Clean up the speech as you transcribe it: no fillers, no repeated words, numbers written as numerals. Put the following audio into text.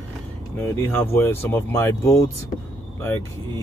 You know, it didn't have where some of my bolts, like